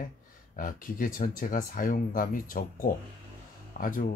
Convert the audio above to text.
기계 전체가 사용감이 적고 아주.